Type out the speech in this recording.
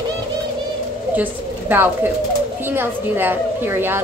Just Baoku. Females do that periodically.